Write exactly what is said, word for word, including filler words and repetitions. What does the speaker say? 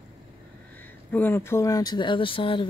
We're gonna pull around to the other side of